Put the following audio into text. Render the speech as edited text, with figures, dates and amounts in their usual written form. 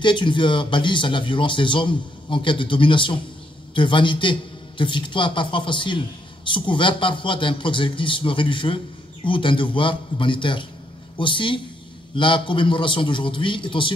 Est une balise à la violence des hommes en quête de domination, de vanité, de victoire parfois facile, sous couvert parfois d'un proxénétisme religieux ou d'un devoir humanitaire. Aussi, la commémoration d'aujourd'hui est aussi.